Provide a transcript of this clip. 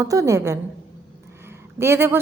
মতো নেবেন। দিয়ে দেব।